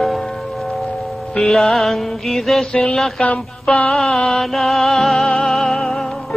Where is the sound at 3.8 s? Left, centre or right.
Centre.